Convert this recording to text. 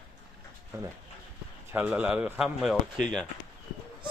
Mana kallalari hamma yog'i kelgan.